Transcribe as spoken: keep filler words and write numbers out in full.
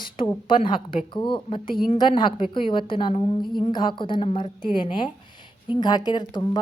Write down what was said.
ಅಷ್ಟು ಉಪ್ಪನ್ನು ಹಾಕಬೇಕು ಮತ್ತು ಇಂಗನ್ನು ಹಾಕಬೇಕು. ಇವತ್ತು ನಾನು ಇಂಗು ಹಾಕೋದನ್ನು ಮರ್ತಿದ್ದೇನೆ. ಹಿಂಗೆ ಹಾಕಿದರೆ ತುಂಬ.